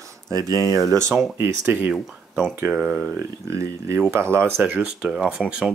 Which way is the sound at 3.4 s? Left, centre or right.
Right.